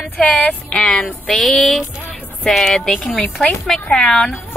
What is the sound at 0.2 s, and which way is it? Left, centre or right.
Speech, left.